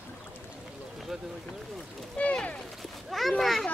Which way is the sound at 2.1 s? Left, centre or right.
Left.